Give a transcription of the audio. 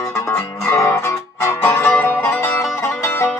(no speech)